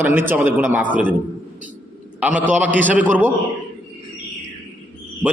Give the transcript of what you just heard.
নিশ্চয় আমাদের গুনাহ মাফ করে দেবেন। আমরা তওবা কি হিসাবে করব?